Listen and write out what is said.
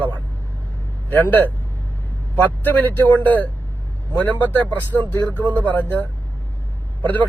രണ്ട്, 10 മിനിറ്റ് കൊണ്ട് മുനമ്പത്തെ പ്രശ്നം തീർക്കുമെന്ന് പറഞ്ഞ് പ്രതിപക്ഷ